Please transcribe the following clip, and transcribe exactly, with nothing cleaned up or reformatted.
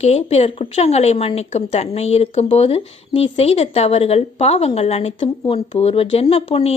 பிறர் குற்றங்களை மன்னிக்கும் தன்மை இருக்கும்போது நீ செய்த தவறுகள் பாவங்கள் அனைத்தும் உன் பூர்வ ஜென்ம புண்ணிய.